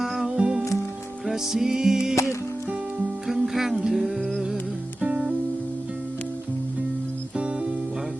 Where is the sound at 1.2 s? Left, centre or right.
Centre.